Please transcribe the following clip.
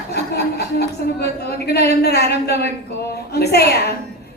Parang, "Shucks, ano ba to? Hindi ko na alam nararamdaman ko. Ang saya.